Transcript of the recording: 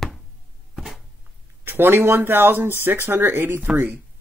21,683.